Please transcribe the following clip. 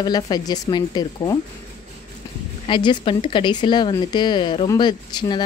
Level of adjustment இருக்கும். Adjust பண்ணிட்டு கடைசியில் வந்துட்டு ரொம்ப சின்னதாக.